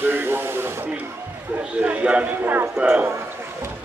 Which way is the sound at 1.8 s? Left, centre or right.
Centre.